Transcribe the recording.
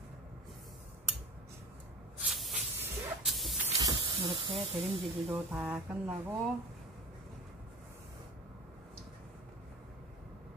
이렇게 대림지기도 다 끝나고.